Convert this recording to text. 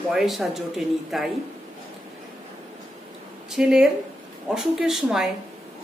পয়সা জোটেনি তাই। ছেলের অসুখের সময়।